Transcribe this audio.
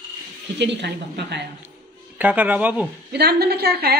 खिचड़ी खाई, बप्पा खाया। क्या कर रहा बाबू? विधान ने क्या खाया?